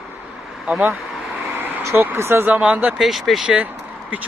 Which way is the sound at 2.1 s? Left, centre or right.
Right.